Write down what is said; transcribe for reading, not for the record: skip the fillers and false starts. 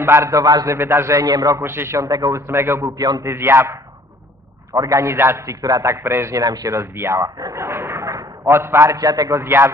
Bardzo ważnym wydarzeniem roku 68 był piąty zjazd organizacji, która tak prężnie nam się rozwijała. Otwarcia tego zjazdu.